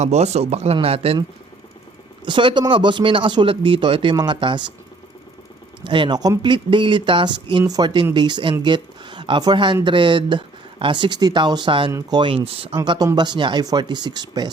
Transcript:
Boss, so back lang natin. So ito mga boss, may nakasulat dito. Ito yung mga task. Ayan o, complete daily task in 14 days and get 460,000 coins. Ang katumbas niya ay 46 pesos.